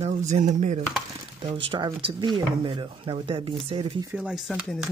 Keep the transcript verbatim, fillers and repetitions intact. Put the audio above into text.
Those in the middle, those striving to be in the middle. Now, with that being said, if you feel like something is